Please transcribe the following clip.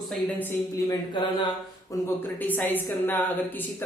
सही ढंग से इंप्लीमेंट कराना, उनको क्रिटिसाइज करना, अगर किसी